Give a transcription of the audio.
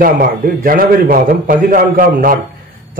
ஆண்டு ஜனவரி மாதம் 14ஆம் நாள்.